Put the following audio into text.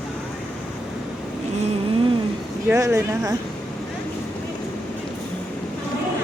เยอะเลยนะคะ